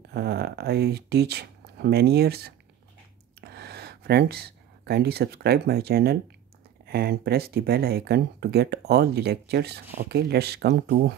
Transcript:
I teach many years. Friends, kindly subscribe my channel and press the bell icon to get all the lectures. Okay, let's come to